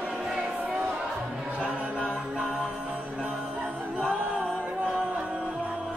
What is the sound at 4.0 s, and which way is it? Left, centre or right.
Music, right.